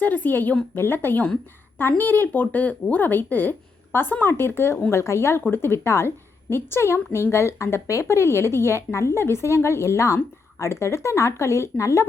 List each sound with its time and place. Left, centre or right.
0.0 s a woman's voice: left